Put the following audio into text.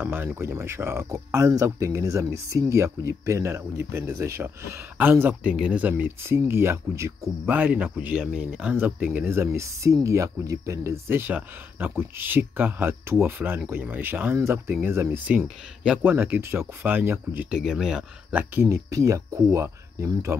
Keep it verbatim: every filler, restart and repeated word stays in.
Amani kwenye maisha yako. Anza kutengeneza misingi ya kujipenda na kujipendezesha. Anza kutengeneza misingi ya kujikubali na kujiamini. Anza kutengeneza misingi ya kujipendezesha na kushika hatua fulani kwenye maisha. Anza kutengeneza misingi ya kuwa na kitu cha kufanya, kujitegemea, lakini pia kuwa ni mtu.